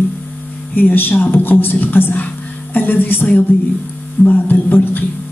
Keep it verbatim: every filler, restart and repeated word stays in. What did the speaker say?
هي شعب قوس القزح الذي سيضيء بعد البرق.